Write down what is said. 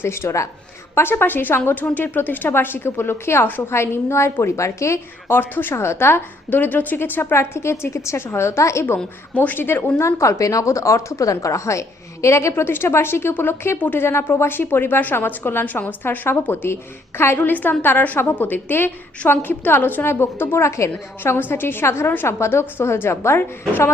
সংশ্লিষ্টরা। পাশাপাশি সংগঠনটির প্রতিষ্ঠা বার্ষিকী উপলক্ষে অসহায় নিম্ন আয়ের পরিবারকে অর্থ সহায়তা, দরিদ্র চিকিৎসা প্রার্থীকে চিকিৎসা সহায়তা এবং মসজিদের উন্নয়নকল্পে নগদ অর্থ প্রদান করা হয়। এর আগে প্রতিষ্ঠা বার্ষিকী উপলক্ষে পুটিজানা প্রবাসী পরিবার সমাজ কল্যাণ সংস্থার সভাপতি খায়রুল ইসলাম তারার সভাপতিত্বে সংক্ষিপ্ত আলোচনায় বক্তব্য রাখেন সংস্থাটির সাধারণ সম্পাদক সোহেল জব্বার। সমাজ।